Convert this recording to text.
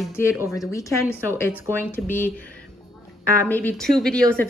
Did over the weekend. So it's going to be maybe two videos of